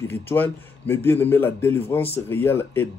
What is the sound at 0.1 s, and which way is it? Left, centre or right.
Speech, centre.